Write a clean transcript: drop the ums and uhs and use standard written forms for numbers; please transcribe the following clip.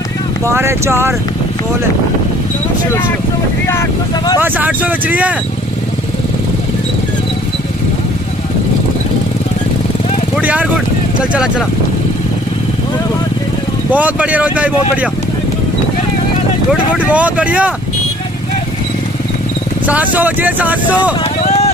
12 4 16 बस 800 बच रही है। गुड यार गुड, चल चला चला, बहुत बढ़िया रोहित भाई, बहुत बढ़िया, गुड गुड, बहुत बढ़िया। 700 बच रही है, 700।